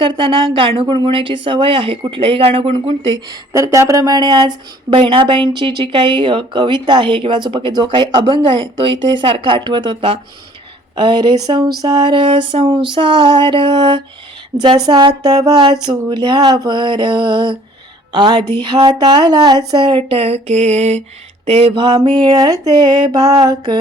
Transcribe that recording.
करताना गाणं गुणगुणायची सवय आहे, कुठलंही गाणं गुणगुणते. तर त्याप्रमाणे आज बहिणाबाईंची जी काही कविता आहे किंवा जो काही अभंग आहे तो इथे सारखा आठवत होता. अरे संसार संसार जसा तवा चुल्यावर, आधी हाताला चटके तेव्हा मिळते भाकर.